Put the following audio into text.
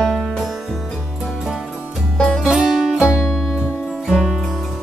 (no speech)